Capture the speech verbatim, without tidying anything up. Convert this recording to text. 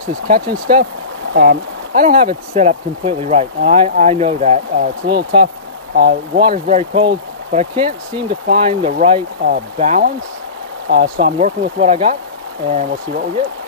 Is catching stuff. Um, I don't have it set up completely right, and I, I know that. Uh, it's a little tough. Uh, water's very cold, but I can't seem to find the right uh, balance. Uh, so I'm working with what I got, and we'll see what we get.